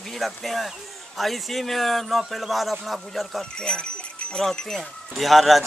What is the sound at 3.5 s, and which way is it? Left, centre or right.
Speech, centre.